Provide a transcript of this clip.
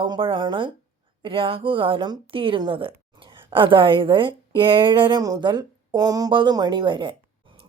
ആവുമ്പോഴാണ് രാഹുകാലം തീരുന്നത്. അതായത് 7:30 മുതൽ 9 മണി വരെ.